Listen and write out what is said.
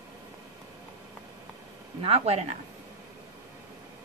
Not wet enough.